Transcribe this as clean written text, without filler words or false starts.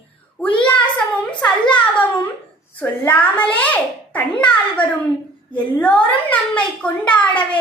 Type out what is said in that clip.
உல்லாசமும் சல்லாபமும் சொல்லாமலே தன்னால் வரும். எல்லோரும் நம்மை கொண்டாடவே.